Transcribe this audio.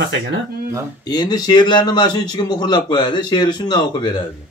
Ekan, a? Endi she'rlarni mana shuni ichiga muhrlab qo'yadi, she'rni shundan o'qib beradi.